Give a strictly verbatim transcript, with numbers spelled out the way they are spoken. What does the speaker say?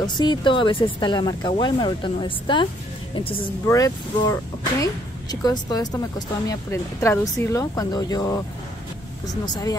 Osito, a veces está la marca Walmart, ahorita no está. Entonces, breadboard, ok. Chicos, todo esto me costó a mí aprender, traducirlo cuando yo pues no sabía.